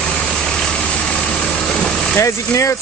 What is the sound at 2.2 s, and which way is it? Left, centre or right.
Speech, left.